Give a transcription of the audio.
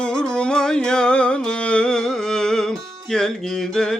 Durmayalım, gel gidelim.